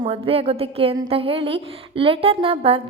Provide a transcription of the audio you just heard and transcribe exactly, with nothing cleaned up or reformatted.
ಮದುವೆ ಆಗೋದಕ್ಕೆ ಅಂತ ಹೇಳಿ ಲೆಟರ್ನ ಬರ್ದು.